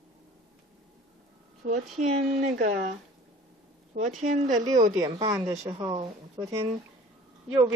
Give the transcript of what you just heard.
昨天的6点半的时候，昨天右边。